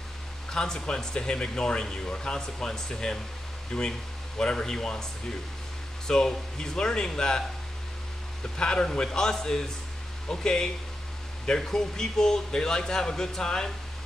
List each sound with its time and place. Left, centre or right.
0.5 s speech: centre
6.0 s speech: centre
8.5 s speech: centre